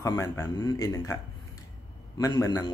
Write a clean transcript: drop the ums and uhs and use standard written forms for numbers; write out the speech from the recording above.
ၶွမ်းမႅၼ်ႉပၼ်ဢိတ်းၼိုင်ႈၶႃႈ။ မၼ်းမိူၼ်ၼင်ႇ